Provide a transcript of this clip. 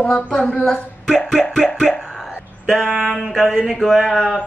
18 B B B B. Dan kali ini gue